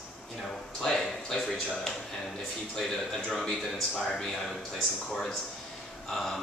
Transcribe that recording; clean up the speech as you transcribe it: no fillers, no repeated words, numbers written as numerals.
You know, play for each other. And if he played a drum beat that inspired me, I would play some chords.